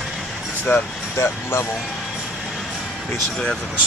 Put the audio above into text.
It's that level. Basically has like a